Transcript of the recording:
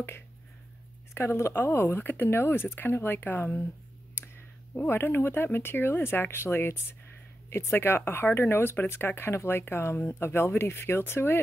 It's got a little, oh, look at the nose. It's kind of like, oh, I don't know what that material is actually. It's like a harder nose, but it's got kind of like a velvety feel to it.